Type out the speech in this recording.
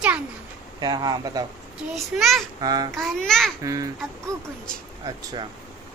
क्या? हाँ बताओ। कृष्णा। हाँ। कान्हा। अक्कू कुंज। अच्छा।